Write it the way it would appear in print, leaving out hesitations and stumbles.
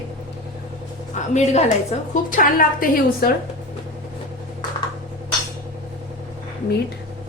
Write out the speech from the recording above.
मीठ घालायचं. खूप छान लागते ही उसळ. मीठ.